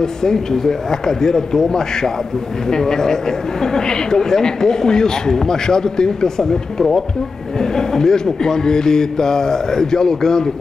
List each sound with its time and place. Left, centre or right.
0.0 s a man's voice: centre
7.6 s a man's voice: centre